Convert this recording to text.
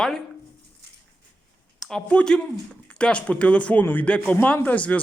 А потім теж по телефону йде команда, зв'язок.